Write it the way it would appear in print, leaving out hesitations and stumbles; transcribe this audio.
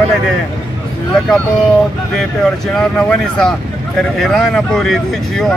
دی، لکه په د پیورچنار نه ونیسه تر ایرانه پورې دوی چې یو.